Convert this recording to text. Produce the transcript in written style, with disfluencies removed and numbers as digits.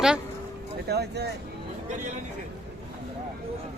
এটা হচ্ছে।